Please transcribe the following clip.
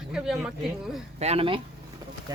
แค่ยังมากิน ไปเอาหน่อยไหม